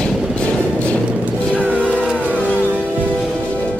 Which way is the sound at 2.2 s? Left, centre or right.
Right.